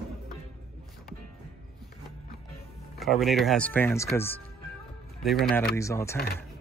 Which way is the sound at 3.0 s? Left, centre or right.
Centre.